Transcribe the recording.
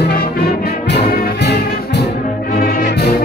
(no speech)